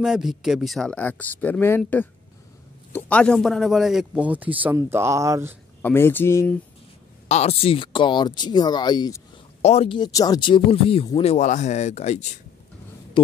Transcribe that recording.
मैं वीके विशाल एक्सपेरिमेंट। तो आज हम बनाने वाले एक बहुत ही शानदार amazing RC car. जी हाँ गाइज, और ये चार्जेबल भी होने वाला है गाइज। तो।